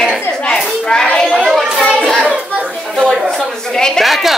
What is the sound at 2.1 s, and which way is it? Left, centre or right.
Children playing, centre.